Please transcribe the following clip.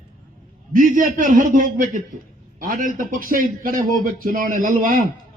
BJP ಅವ್ರು ಹರಿದು ಹೋಗ್ಬೇಕಿತ್ತು, ಆಡಳಿತ ಪಕ್ಷ ಇದ್ ಕಡೆ ಹೋಗ್ಬೇಕು ಚುನಾವಣೆ ಅಲ್ವಾ?